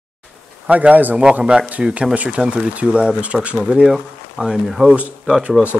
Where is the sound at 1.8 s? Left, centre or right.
Right.